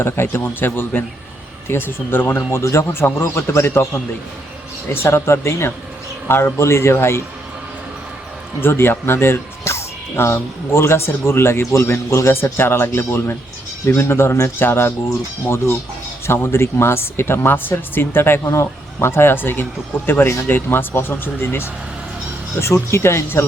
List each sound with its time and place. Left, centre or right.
0.0 s speech: left
5.0 s speech: left
8.6 s speech: left
18.4 s a man's voice: left
18.9 s speech: left
22.6 s speech: left